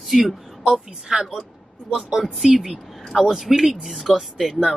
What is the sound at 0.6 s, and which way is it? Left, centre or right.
A woman's voice, centre.